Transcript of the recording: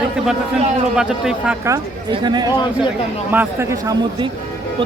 দেখতে পাচ্ছেন পুরো বাজারটাই ফাঁকা। এখানে মাছ থাকে সামুদ্রিক।